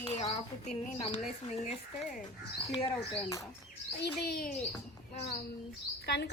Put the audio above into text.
ఈ ఆకు తిని నమలేసి మింగేస్తే క్లియర్ అవుతాయంట. ఇది కనుక.